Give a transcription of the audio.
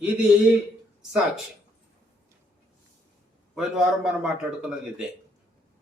ఇది సాక్ష్యం. పోయిన వారం మనం మాట్లాడుకున్నది ఇదే.